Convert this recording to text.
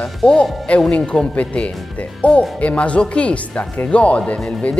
O è un incompetente, o è masochista che gode nel vedere